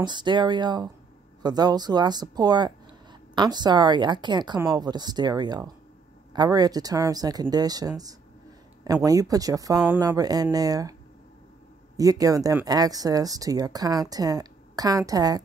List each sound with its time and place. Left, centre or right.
0.0 s speech: centre
12.0 s speech: centre